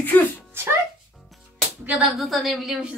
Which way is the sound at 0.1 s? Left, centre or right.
Left.